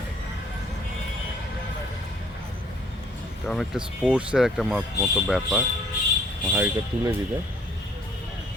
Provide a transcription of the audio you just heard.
এটা অনেকটা স্পোর্টসের একটা মতো ব্যাপার, হাঁড়িটা তুলে দিবে।